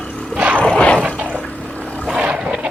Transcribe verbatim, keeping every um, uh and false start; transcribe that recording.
(no speech)